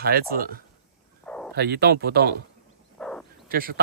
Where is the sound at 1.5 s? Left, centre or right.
Right.